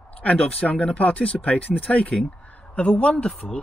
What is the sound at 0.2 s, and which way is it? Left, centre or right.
Speech, centre.